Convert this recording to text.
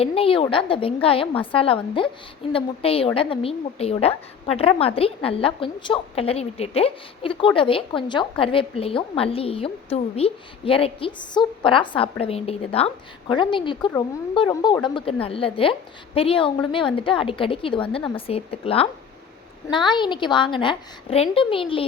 எண்ணெயோட அந்த வெங்காயம் மசாலா வந்து இந்த முட்டையோட, இந்த மீன் முட்டையோட படுற மாதிரி நல்லா கொஞ்சம் கிளறி விட்டுட்டு இது கூடவே கொஞ்சம் கருவேப்பிலையும் மல்லியையும் தூவி இறக்கி சூப்பராக சாப்பிட வேண்டியது தான். குழந்தைங்களுக்கு ரொம்ப ரொம்ப உடம்புக்கு நல்லது. பெரியவங்களுமே வந்துட்டு அடிக்கடிக்கு இது வந்து நம்ம சேர்த்துக்கலாம். நான் இன்றைக்கி வாங்கின 2 மீன்லேயும்.